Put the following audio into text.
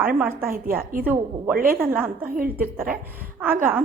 ಹಾಳು ಮಾಡ್ತಾ ಇದೆಯಾ, ಇದು ಒಳ್ಳೆಯದಲ್ಲ ಅಂತ ಹೇಳ್ತಿರ್ತಾರೆ. ಆಗ.